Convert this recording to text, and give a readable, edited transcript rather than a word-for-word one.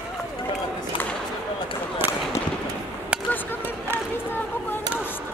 Koska me pistetään koko ajan.